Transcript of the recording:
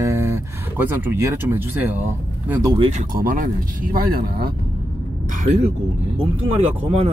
권사님 좀 이해를 좀 해주세요. 근데 너 왜 이렇게 거만하냐, 씨발년아. 다리를 꼬네. 몸뚱아리가 거만한.